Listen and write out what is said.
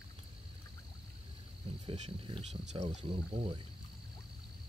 Been fishing here since I was a little boy.